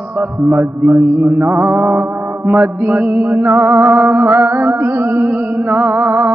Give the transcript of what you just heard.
Medina Medina Medina.